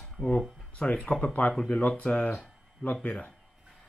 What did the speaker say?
Or sorry, copper pipe will be a lot better.